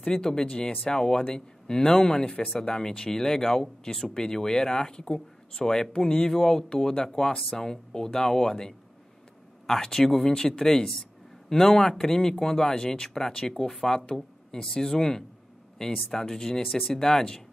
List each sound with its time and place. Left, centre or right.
0.0 s speech: centre